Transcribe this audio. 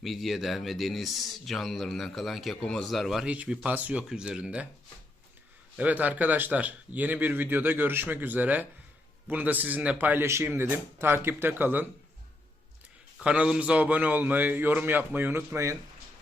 Midyeden ve deniz canlılarından kalan kekomozlar var. Hiçbir pas yok üzerinde. Evet arkadaşlar, yeni bir videoda görüşmek üzere. Bunu da sizinle paylaşayım dedim. Takipte kalın. Kanalımıza abone olmayı, yorum yapmayı unutmayın.